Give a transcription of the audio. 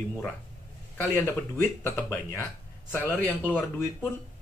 Murah. Kalian dapat duit tetap banyak, seller yang keluar duit pun.